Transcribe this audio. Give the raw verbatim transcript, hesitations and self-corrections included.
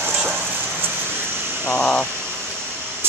Or so. Uh,